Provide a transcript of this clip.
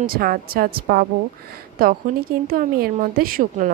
ঝাঁঝ ঝাঁঝ পাবো তখনই কিন্তু আমি এর মধ্যে শুকনো।